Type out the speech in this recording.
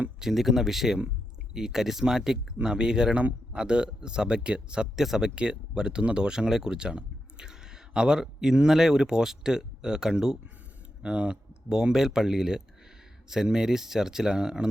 ചിന്തിക്കുന്ന വിഷയം ഈ കരിസ്മാറ്റിക് നവീകരണം അത് സഭയ്ക്ക്, സത്യസഭയ്ക്ക് വരുത്തുന്ന ദോഷങ്ങളെക്കുറിച്ചാണ്. അവർ ഇന്നലെ ഒരു പോസ്റ്റ് കണ്ടു. ബോംബെ പള്ളിയിൽ സെൻറ്റ് മേരീസ് ചർച്ചിലാണെന്ന്.